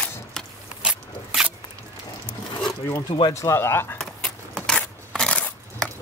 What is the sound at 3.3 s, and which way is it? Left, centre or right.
Speech, left.